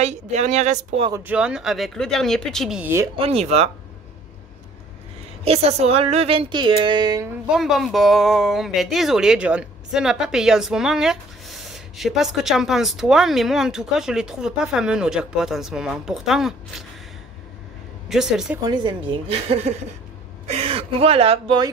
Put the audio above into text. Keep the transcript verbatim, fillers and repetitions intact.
Dernier espoir, John, avec le dernier petit billet. On y va. Et ça sera le vingt et un. Bon, bon, bon. Mais désolé, John. Ça n'a pas payé en ce moment, hein. Je sais pas ce que tu en penses, toi, mais moi, en tout cas, je les trouve pas fameux, nos jackpots, en ce moment. Pourtant, Dieu seul sait qu'on les aime bien. Voilà, bon.